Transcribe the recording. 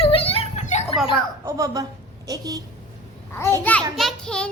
ও বাবা, ও বাবা, এ কি? এটা খেয়ে।